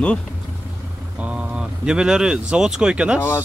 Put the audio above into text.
Немелери заводской экен, а?